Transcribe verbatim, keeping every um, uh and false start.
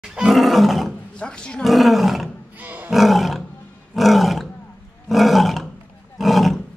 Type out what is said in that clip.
Zakřič na.